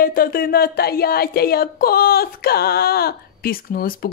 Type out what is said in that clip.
Это ты настоящая коска!» – пискнул испуганно.